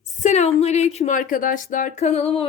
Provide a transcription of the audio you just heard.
Selamünaleyküm arkadaşlar. Kanalıma